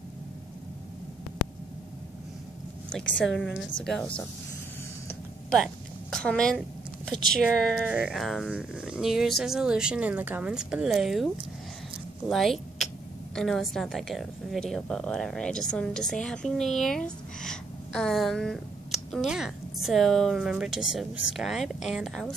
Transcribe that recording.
Like 7 minutes ago, so. But comment, put your New Year's resolution in the comments below. Like, I know it's not that good of a video, but whatever. I just wanted to say Happy New Year's. Yeah, so remember to subscribe, and I will